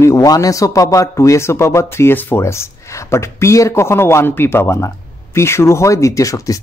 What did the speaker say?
তুমি 1sও পাবা, 2sও পাবা, 3s, 4s, but P এর কখনো 1p পাবা না। পি শুরু হয় দ্বিতীয় শক্তি।